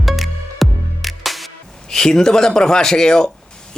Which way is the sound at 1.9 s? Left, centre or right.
Centre.